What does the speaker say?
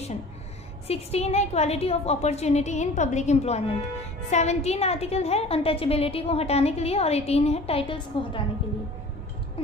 16 है equality of opportunity in public employment. 17 article है untouchability को हटाने के लिए और 18 है टाइटल्स को हटाने के लिए।